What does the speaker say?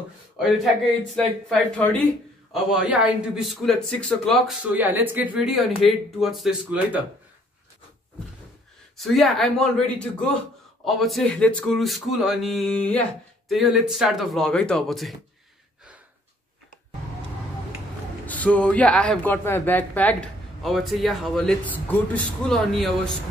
अहिले ठ्याक्कै it's like 5:30. अब yeah, I to be school at 6 o'clock. So yeah, let's get ready अनि head towards the school है त। So yeah, I'm all ready to go. अब चाहिँ let's go to school अनि या त्यही हो, let's start the vlog है त अब चाहिँ। So yeah, I have got my bag packed. अब चाहिँ या अब let's go to school अनि अब।